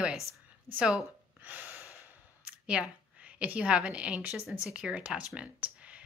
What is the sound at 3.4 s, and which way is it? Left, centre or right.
Speech, right.